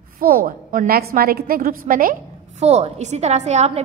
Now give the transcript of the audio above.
4। और नेक्स्ट हमारे कितने ग्रुप्स बने? 4। इसी तरह से आपने।